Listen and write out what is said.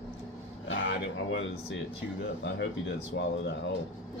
I wanted to see it chewed up. I hope he doesn't swallow that whole.